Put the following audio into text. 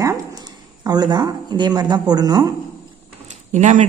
அவ்வளோதான். இதே மாதிரி தான் போடணும். டினாமினேட்டர்.